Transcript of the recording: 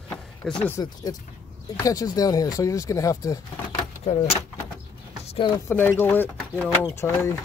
It's just, it catches down here, so you're just gonna have to kind of finagle it, you know, try.